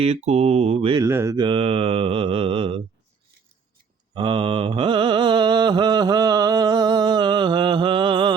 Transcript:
కోవెలగా. ఆహా.